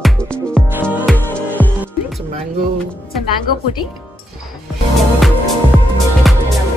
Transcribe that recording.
It's a mango. It's a mango pudding.